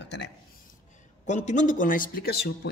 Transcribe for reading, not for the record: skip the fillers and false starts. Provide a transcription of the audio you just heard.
Tenemos. Continuando con la explicación, pues.